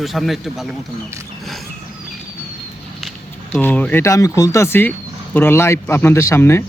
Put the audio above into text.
সামনে একটু ভালো মতন না। তো এটা আমি খুলতাছি পুরো লাইভ আপনাদের সামনে।